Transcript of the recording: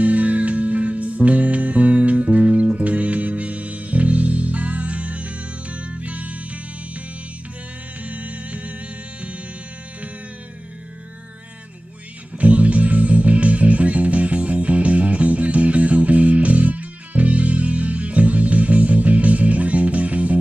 (no speech)